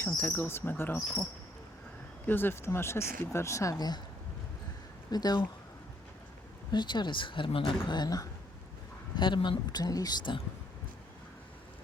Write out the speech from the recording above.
1958 roku Józef Tomaszewski w Warszawie wydał życiorys Hermana Cohena. Herman uczeń Liszta.